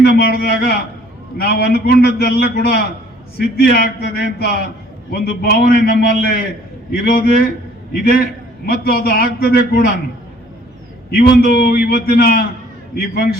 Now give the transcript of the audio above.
ಮಾಡಿದಾಗ ನಾವು ಅನ್ಕೊಂಡದ್ದೆಲ್ಲ ಕೂಡ ಸಿದ್ಧಿ ಆಗ್ತದೆ ಅಂತ ಒಂದು ಭಾವನೆ ನಮ್ಮಲ್ಲಿ ಇರೋದೇ ಇದೆ ಮತ್ತು ಅದು ಆಗ್ತದೆ ಕೂಡ. ಈ ಒಂದು ಇವತ್ತಿನ ಈ ಫಂಕ್ಷನ್.